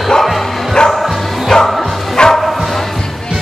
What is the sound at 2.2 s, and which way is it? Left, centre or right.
Bow-wow, left.